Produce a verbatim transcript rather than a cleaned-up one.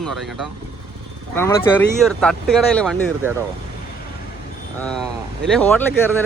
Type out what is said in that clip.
എന്ന് പറയും കേട്ടോ. അപ്പൊ നമ്മൾ ചെറിയൊരു തട്ടുകടയിൽ വണ്ടി നിർത്തി കേട്ടോ. ഇതിലെ ഹോട്ടലിൽ കയറുന്ന.